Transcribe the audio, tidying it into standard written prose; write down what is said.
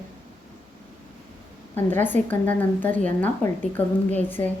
15 सेकंदानंतर यांना पलटी करून घ्यायचं आहे.